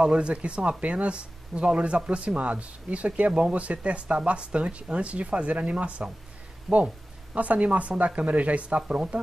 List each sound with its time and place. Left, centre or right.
0.0 s speech: right
6.7 s speech: centre
7.3 s speech: right